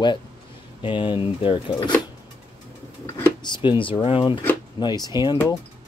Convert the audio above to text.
Wet, and there it goes. Spins around, nice handle.